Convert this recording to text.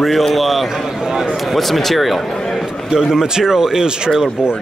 Real. What's the material? The material is Trailerboard.